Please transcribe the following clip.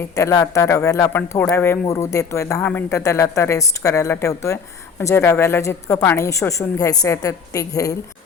त्याला आता रव्याला आपण थोडा वेळ मुरू देतो आहे. 10 मिनटं त्याला आता रेस्ट करायला ठेवतो आहे, म्हणजे रव्याला जितकं पाणी शोषून घ्यायचं आहे तर ते घेईल.